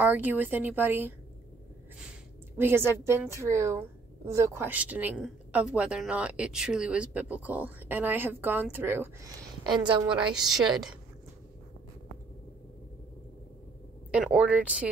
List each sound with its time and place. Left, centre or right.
0.0 s a woman's voice: centre
2.5 s a woman's voice: centre
10.1 s a woman's voice: centre
14.1 s a woman's voice: centre